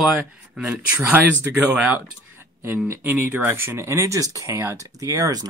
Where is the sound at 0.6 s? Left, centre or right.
Centre.